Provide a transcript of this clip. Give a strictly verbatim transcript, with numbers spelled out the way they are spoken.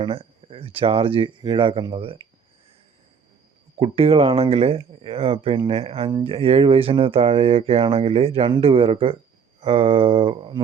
Charge ഈടാക്കുന്നത്. കുട്ടികളാണെങ്കിൽ പിന്നെ അഞ്ച് ഏഴ് വയസ്സിന് താഴെയൊക്കെ ആണെങ്കിൽ രണ്ട് പേർക്ക്.